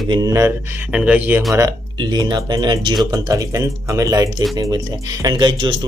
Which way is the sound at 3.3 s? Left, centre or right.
Right.